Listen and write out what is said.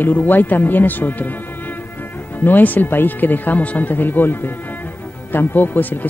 El Uruguay también es otro. No es el país que dejamos antes del golpe, tampoco es el que